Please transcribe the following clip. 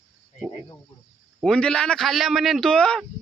उंदिलानं खाल्ल्या म्हणेन तू.